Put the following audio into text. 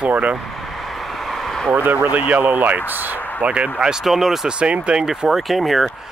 Florida, or the really yellow lights. Like I still noticed the same thing before I came here.